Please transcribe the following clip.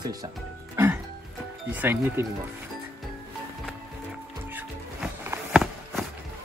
したんで、実際に寝てみます。